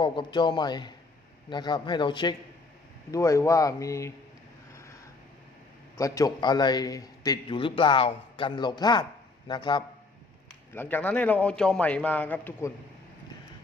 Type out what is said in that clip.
อบกับจอใหม่ นะครับ ให้เราเช็ค ด้วยว่ามี กระจกอะไรติดอยู่หรือเปล่ากันเราพลาดนะครับ หลังจากนั้นให้เราเอาจอใหม่มาครับทุกคน